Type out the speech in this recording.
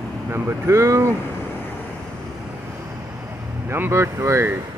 Number 2. Number 3.